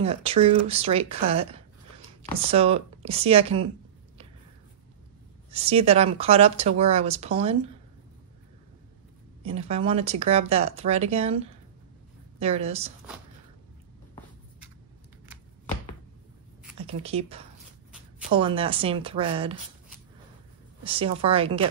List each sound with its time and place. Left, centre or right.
0.0 s speech: centre
5.5 s speech: centre
9.4 s speech: centre
17.0 s speech: centre
20.8 s speech: centre